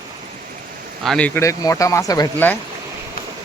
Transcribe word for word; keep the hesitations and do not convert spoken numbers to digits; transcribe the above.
आणि इकडे एक मोठा मासा भेटलाय.